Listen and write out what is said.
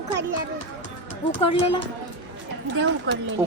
उकडलेला द्या, उकडलेला.